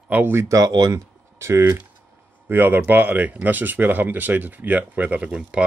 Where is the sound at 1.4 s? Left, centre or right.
Right.